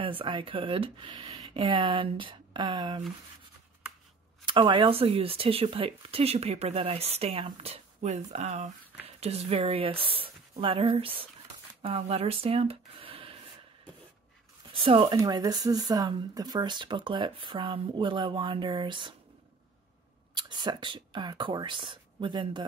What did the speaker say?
As I could. And oh, I also used tissue paper that I stamped with just various letters, letter stamp. So anyway, this is the first booklet from Willa Wander's section course within the